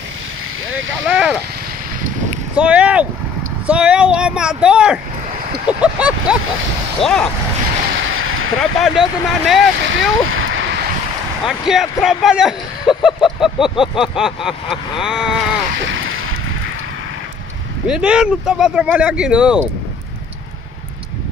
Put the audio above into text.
E aí, galera? Sou eu, o amador. Ó, trabalhando na neve, viu? Aqui é trabalhando. Menino, não tá pra trabalhar aqui não.